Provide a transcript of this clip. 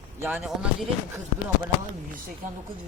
Yani ona diyelim 41 abone var, 189.